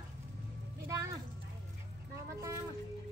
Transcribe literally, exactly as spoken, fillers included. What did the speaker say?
នេះដើរដើរមកតាម។